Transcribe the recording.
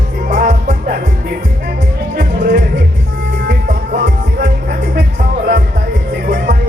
สิฟ้าบันดันดิน ยังเรือหิน ที่ตอนความสิไลขันเป็นชาวรำไตสิคนไม่